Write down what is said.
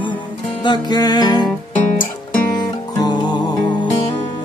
だけ。